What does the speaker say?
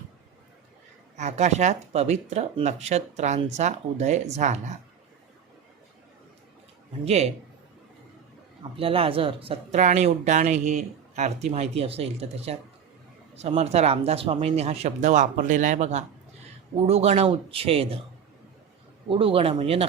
आकाशात पवित्र नक्षत्रांचा उदय झाला. म्हणजे आपल्याला जर सत्राणी उड्डाणे ही आरती माहिती असेल तर त्याच्यात समर्थ रामदास स्वामींनी हा शब्द वापरलेला आहे बघा, उडुगण उच्छेद. उडुगण म्हणजे.